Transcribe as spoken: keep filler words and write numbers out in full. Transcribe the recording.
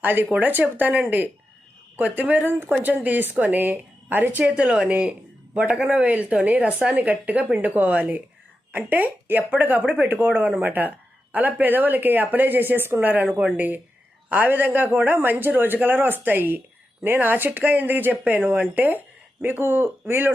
అది కూడా చెప్తానండి. కొత్తిమీర కొంచెం తీసుకొని అరిచేతిలోని బొటకన వేలుతోని రసాన్ని గట్టిగా పిండుకోవాలి. అంటే ఎప్పటికప్పుడు పెట్టుకోవడం అనమాట. అలా పెదవులకి అప్లై చేసేసుకున్నారనుకోండి, ఆ విధంగా కూడా మంచి రోజు కలర్ వస్తాయి. నేను ఆ చిట్కా ఎందుకు చెప్పాను అంటే మీకు వీలు.